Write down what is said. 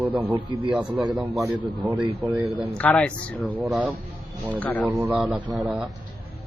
একদম হুড়কি দিয়ে আসলো, একদম বাড়িতে ঘরে করে একদম। কারা এসেছিল? ওরা। কারা? অরুণরা, লখনারা।